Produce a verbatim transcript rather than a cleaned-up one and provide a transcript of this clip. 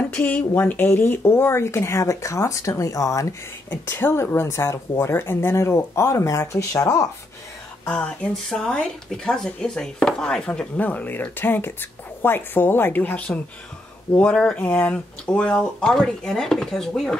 one eighty, or you can have it constantly on until it runs out of water, and then it'll automatically shut off. Uh, inside, because it is a five hundred milliliter tank, it's quite full. I do have some water and oil already in it because we are